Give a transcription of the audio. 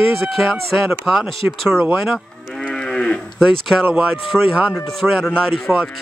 Here's a Count Santa Partnership Tooraweenah. These cattle weighed 300 to 385